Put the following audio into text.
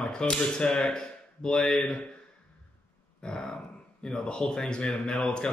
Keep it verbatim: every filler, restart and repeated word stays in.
My Cobratec blade. Um, you know, the whole thing's made of metal. It's got